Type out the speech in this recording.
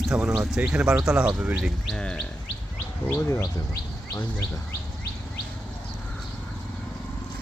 স্থাপনা হচ্ছে এখানে 12 তলা হবে বিল্ডিং। হ্যাঁ। ওরে বাপরে বাপ, ফাইন জায়গা।